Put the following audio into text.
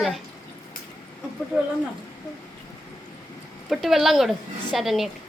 ഉപ്പിട്ട് വെള്ളം. ഉപ്പിട്ട് വെള്ളം കൊടു ശരണ്യക്ക്.